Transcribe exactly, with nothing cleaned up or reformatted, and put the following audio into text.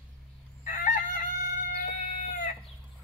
(no speech)